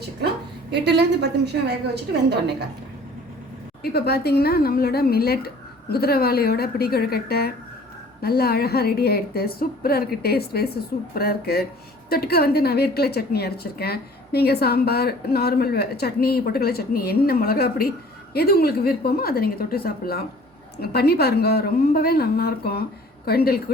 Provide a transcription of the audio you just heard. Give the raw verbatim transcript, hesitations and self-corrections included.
வச்சுக்கலாம். எட்டுலேருந்து பத்து நிமிஷம் வேக வச்சுட்டு வெந்த உடனே காட்டுறேன். இப்போ பார்த்தீங்கன்னா நம்மளோட மில்லட் குதிரைவாலியோட பிடி கொழுக்கட்டை நல்லா அழகாக ரெடி ஆகிடுது. சூப்பராக இருக்குது, டேஸ்ட் வைஸ் சூப்பராக இருக்குது. தொட்டுக்க வந்து நான் வேர்க்கடலை சட்னி அரைச்சிருக்கேன். நீங்கள் சாம்பார், நார்மல் சட்னி, பொட்டுக்கடலை சட்னி, என்ன மிளகா அப்படி எது உங்களுக்கு விருப்பமோ அதை நீங்கள் தொட்டு சாப்பிட்லாம். பண்ணி பாருங்கள், ரொம்பவே நல்லாயிருக்கும் குழந்தைகளுக்கு.